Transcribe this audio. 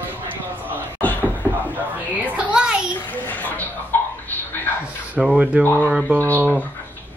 Here's Kawaii. So adorable.